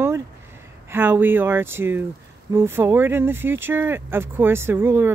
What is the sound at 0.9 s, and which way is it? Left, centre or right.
Speech, centre.